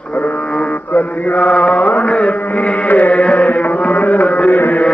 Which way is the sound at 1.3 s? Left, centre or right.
Left.